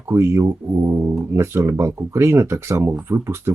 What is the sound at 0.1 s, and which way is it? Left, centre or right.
Speech, right.